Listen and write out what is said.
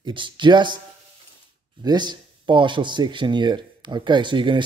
It's just this partial section here. Okay, so you're going to